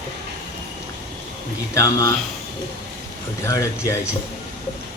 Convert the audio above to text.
ગીતામાં 18 અધ્યાય છે.